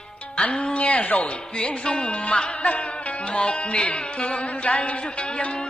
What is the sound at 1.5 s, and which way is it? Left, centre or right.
Music, left.